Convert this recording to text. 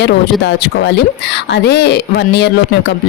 రోజు దాచుకోవాలి. అదే 1 ఇయర్లో మేము కంప్లీట్.